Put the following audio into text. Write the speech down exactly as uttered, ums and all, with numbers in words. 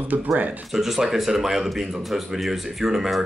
Of the bread. So just like I said in my other beans on toast videos, if you're an American,